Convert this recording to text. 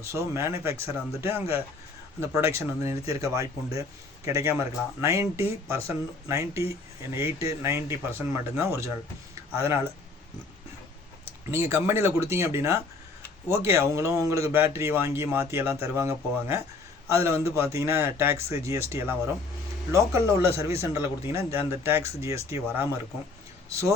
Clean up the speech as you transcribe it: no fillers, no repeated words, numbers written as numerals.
So manufacture வந்துட்டு அங்கே அந்த ப்ரொடக்ஷன் வந்து நிறுத்தியிருக்க வாய்ப்பு உண்டு, கிடைக்காம இருக்கலாம். 90%, 98, 90% மட்டும்தான் ஒரிஜினல். அதனால் நீங்கள் கம்பெனியில் கொடுத்தீங்க அப்படின்னா ஓகே, அவங்களும் உங்களுக்கு பேட்ரி வாங்கி மாற்றி எல்லாம் தருவாங்க, போவாங்க. அதில் வந்து பார்த்தீங்கன்னா டேக்ஸு, ஜிஎஸ்டி எல்லாம் வரும். லோக்கலில் உள்ள சர்வீஸ் சென்டரில் கொடுத்தீங்கன்னா அந்த டேக்ஸ், ஜிஎஸ்டி வராமல் இருக்கும். ஸோ.